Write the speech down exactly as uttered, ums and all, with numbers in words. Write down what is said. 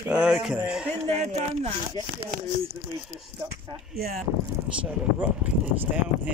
Okay. Been there, done that. Get the news that we just stopped at. Yeah. So the rock is down here.